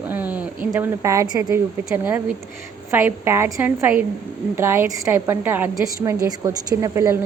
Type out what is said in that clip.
ఇంతకుముందు ప్యాడ్స్ అయితే చూపించాను కదా, with 5 pads and 5 drawers type, అంటే అడ్జస్ట్మెంట్ చేసుకోవచ్చు చిన్నపిల్లల.